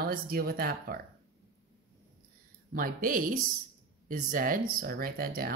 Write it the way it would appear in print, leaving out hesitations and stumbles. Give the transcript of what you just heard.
Let's deal with that part. My base is Z, so I write that down.